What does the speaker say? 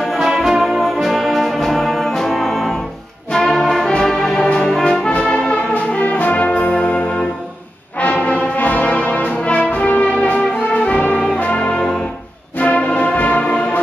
(no speech)